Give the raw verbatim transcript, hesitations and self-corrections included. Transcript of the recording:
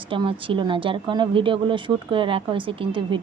Customer ছিল না, যার কারণে ভিডিওগুলো শ্যুট করে রাখা হয়েছে, কিন্তু ভিডিও।